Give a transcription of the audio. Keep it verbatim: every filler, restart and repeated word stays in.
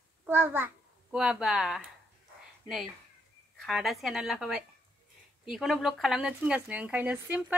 गुवाबा। गुवाबा। नै खादा सेनानै लाखाबाय, बेखौनो ब्लग खालामनो थिनगासिनो, ओंखायनो सिम्पोल।